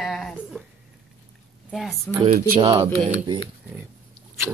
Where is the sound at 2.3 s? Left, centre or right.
Right.